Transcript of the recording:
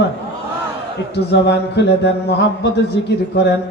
একটু জবান খুলে দেন, মহাব্বতে জিকির করেন।